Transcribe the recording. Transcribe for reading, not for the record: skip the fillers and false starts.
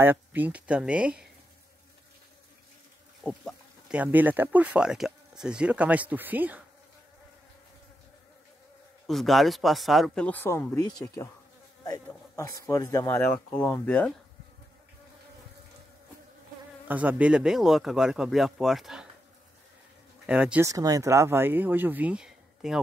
A pink também. Opa, tem abelha até por fora aqui, ó. Vocês viram que é mais estufinho? Os galhos passaram pelo sombrite aqui, ó. Aí estão as flores de amarela colombiana. As abelhas bem loucas agora que eu abri a porta. Ela disse que não entrava aí, hoje eu vim. Tem